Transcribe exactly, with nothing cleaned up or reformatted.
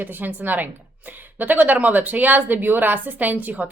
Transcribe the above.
tysięcy na rękę. Do tego darmowe przejazdy, biura, asystenci,